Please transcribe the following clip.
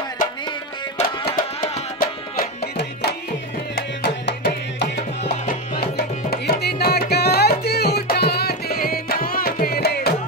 मरने के बाद, पंडित जी मेरे मरने के बाद, बस इतना कष्ट उठा देना मेरे।